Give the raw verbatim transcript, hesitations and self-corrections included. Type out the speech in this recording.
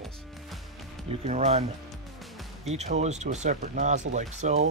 You can run each hose to a separate nozzle like so.